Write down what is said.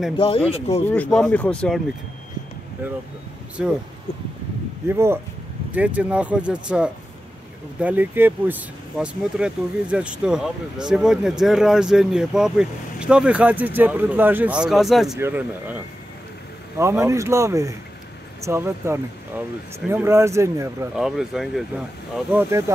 Դա ինչ Ուրիշ բան մի խոսի, Արմիկ։ Всё. Его дети находятся вдалеке, пусть посмотрят, увидят, что сегодня день рождения папы. Что вы хотите предложить, сказать? Ամեն ինչ լավ է։ Ցավը տանի։ С днём рождения, брат. Ապրես, անգել ջան։ Вот это.